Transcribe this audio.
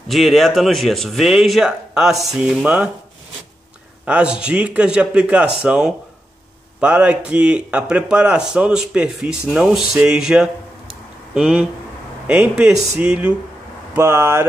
Direta no gesso. Veja acima as dicas de aplicação para que a preparação da superfície não seja um empecilho para.